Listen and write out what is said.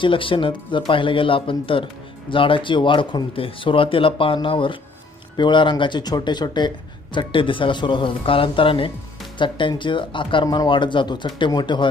लक्षणं जर पाहायला गेलं आपण तर झाडाची वाढ खुंटते. सुरुवातीला पानावर पिवळ्या रंगाचे छोटे छोटे चट्टे दिसायला सुरुवात होतात. कालांतराने चट्ट्यांचे आकारमान वाढत जातो, चट्टे मोठे व्हायला.